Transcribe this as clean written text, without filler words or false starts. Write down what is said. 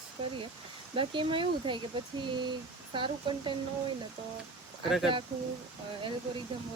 કરીએ. બાકી એમાં એવું થાય કે પછી સારું કન્ટેન્ટ ન હોય ને તો આખે આખું એલ્ગોરિધમ.